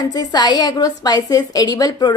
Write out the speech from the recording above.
Sai agro spices edible.